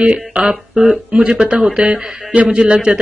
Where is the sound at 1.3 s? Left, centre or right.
Centre.